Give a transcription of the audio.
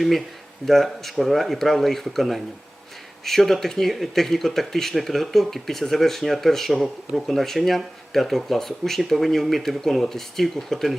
Для школяра і правила їх виконання. Щодо техніко-тактичної підготовки, після завершення першого року навчання 5 класу учні повинні вміти виконувати стійку.